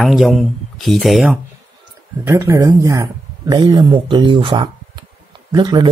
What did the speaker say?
Tăng dòng khí thế không? Rất là đơn giản. Đây là một cái liệu pháp rất là.